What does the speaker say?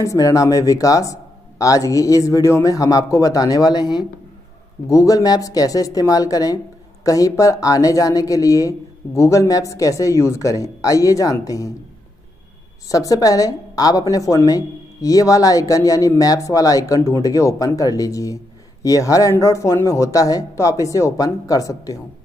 Friends, मेरा नाम है विकास। आज की इस वीडियो में हम आपको बताने वाले हैं गूगल मैप्स कैसे इस्तेमाल करें, कहीं पर आने जाने के लिए गूगल मैप्स कैसे यूज़ करें। आइए जानते हैं। सबसे पहले आप अपने फ़ोन में ये वाला आइकन यानी मैप्स वाला आइकन ढूंढ के ओपन कर लीजिए। ये हर एंड्रॉयड फ़ोन में होता है, तो आप इसे ओपन कर सकते हो।